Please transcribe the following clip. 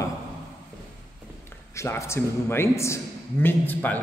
Schlafzimmer Nummer 1 mit Balkon.